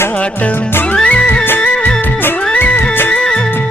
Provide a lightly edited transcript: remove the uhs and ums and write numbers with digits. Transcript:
ஆட்டம்.